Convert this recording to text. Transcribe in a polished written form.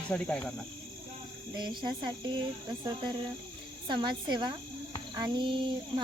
साठी काय करणार? देशासाठी तसं तर समाजसेवा आणि.